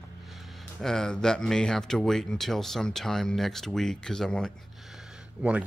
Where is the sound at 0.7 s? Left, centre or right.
Centre.